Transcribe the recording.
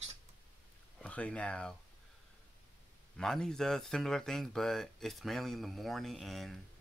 Okay, now, Monif does similar things, but it's mainly in the morning and